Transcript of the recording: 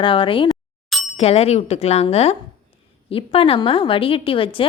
வரையும் கிளறி விட்டுக்கலாங்க. இப்போ நம்ம வடிகட்டி வச்ச